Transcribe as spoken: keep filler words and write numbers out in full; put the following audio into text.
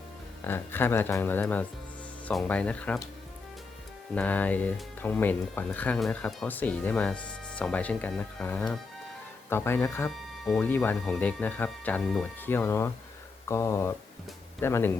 อ่าค่ายบาลาจังเราได้มา สอง ใบนะครับ นายทองเหม็นขวัญข้างนะครับข้อสี่ได้มา สอง ใบเช่นกันนะครับ ต่อไปนะครับ only one ของ deck นะครับ จันหนวดเขี้ยวเนาะก็ได้มา หนึ่ง